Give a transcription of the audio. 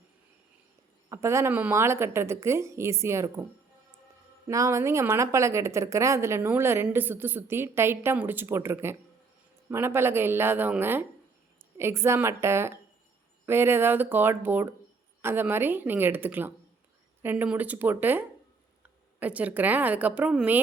அப்போ தான் நம்ம மாலை கட்டுறதுக்கு ஈஸியாக இருக்கும். நான் வந்து இங்கே மணப்பலகை எடுத்திருக்கிறேன். அதில் நூலை 2 சுற்று சுற்றி டைட்டாக முடிச்சு போட்டிருக்கேன். மணப்பலகை இல்லாதவங்க எக்ஸாம் அட்டை, வேறு ஏதாவது கார்ட்போர்டு அந்த மாதிரி நீங்கள் எடுத்துக்கலாம். 2 முடிச்சு போட்டு வச்சுருக்கிறேன். அதுக்கப்புறம்.